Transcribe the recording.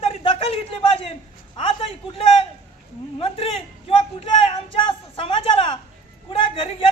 तरी दखल घेतली पाहिजे. आजही कुठले मंत्री किंवा कुठल्या आमच्या समाजाला कुठे घरी गेले.